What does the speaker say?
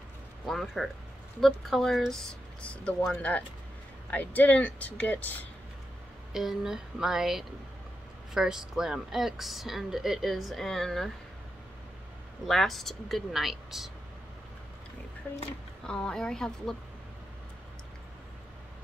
One of her lip colors. It's the one that I didn't get in my first GlamX, and it is in Last Goodnight. Very pretty. Oh, I already have lip.